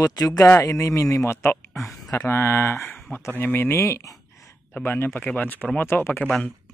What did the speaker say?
Juga ini mini moto karena motornya mini, bannya pakai ban supermoto, pakai ban.